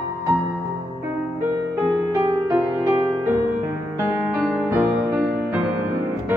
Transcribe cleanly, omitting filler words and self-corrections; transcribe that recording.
(no speech)